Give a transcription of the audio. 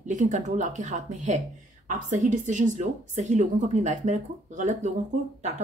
लेकिन कंट्रोल आपके हाथ में है। आप सही डिसीजंस लो, सही लोगों को अपनी लाइफ में रखो, गलत लोगों को टाटा।